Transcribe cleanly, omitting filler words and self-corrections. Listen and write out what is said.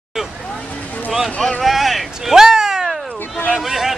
One. All right. Whoa! Put your hand.